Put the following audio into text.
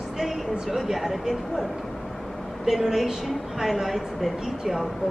Stay in Saudi Arabia to work. The narration highlights the detail.